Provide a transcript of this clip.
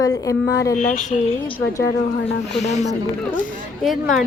MR ಎಲ್ಲ ಸೇರಿ ಧ್ವಜಾರೋಹಣ ಕೂಡ ಮಾಡಿದ್ರು. ಇದು.